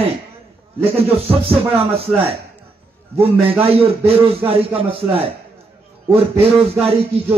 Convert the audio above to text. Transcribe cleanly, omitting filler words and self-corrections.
हैं, लेकिन जो सबसे बड़ा मसला है वो महंगाई और बेरोजगारी का मसला है। और बेरोजगारी की जो